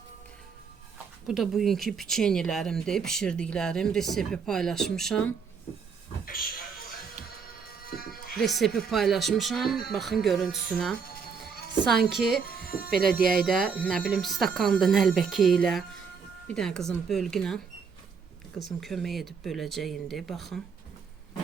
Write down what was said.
Bu da bugünkü piçenilərimdir, pişirdiklərim. Resepti paylaşmışam. Resepti paylaşmışam. Baxın görüntüsünə. Sanki belə deyək də, nə bilim, stakandır nəlbəki ilə. Bir dənə qızım bölgünə. Qızım kömək edib böləcək indi. Baxın.